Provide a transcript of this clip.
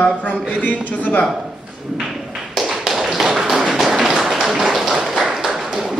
From 18 Chozuba.